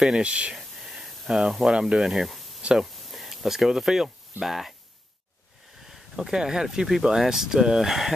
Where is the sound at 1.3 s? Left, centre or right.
Centre.